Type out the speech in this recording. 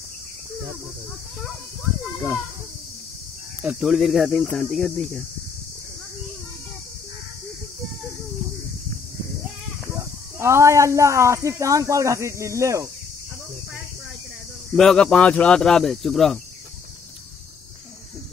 अब थोड़ी देर के खातिर शांति कर दी क्या? आय अल्लाह, आसिफ टांग पर घसीट ले हो। मैं का पाँव छुड़ात रहा बे, चुप रहो।